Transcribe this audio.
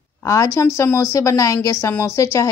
आज हम समोसे बनाएंगे। समोसे चाहे।